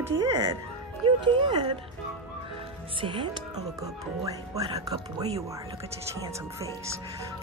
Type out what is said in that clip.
You did. You did. Sit. Oh, good boy. What a good boy you are. Look at this handsome face.